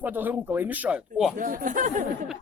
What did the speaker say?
Долгорукова и мешают. О!